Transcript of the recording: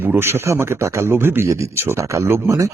বুড়োর সাথে আমাকে টাকার লোভে বিয়ে দিচ্ছ। টাকার লোভ মানে?